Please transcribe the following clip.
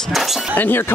And here